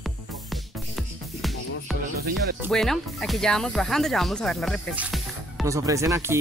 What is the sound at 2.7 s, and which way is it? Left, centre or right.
Speech, centre.